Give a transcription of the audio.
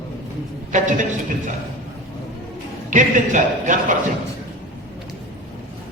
ఖచ్చితంగా స్తుతించాలి, కీర్తించాలి, ఘనపరచాలి.